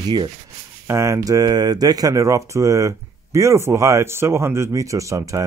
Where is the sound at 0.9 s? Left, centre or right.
Right.